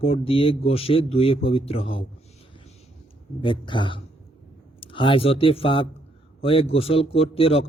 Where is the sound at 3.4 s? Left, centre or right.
Left.